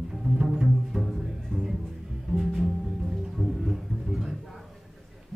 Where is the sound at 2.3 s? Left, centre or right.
Right.